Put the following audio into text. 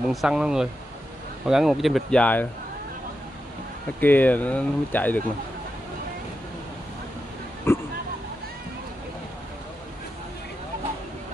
Bằng xăng đó người. Họ gắn một cái chân vịt dài. Cái kia nó mới chạy được nè.